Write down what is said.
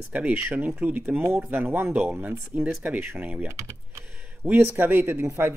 Excavation, including more than one dolmens in the excavation area. We excavated in 5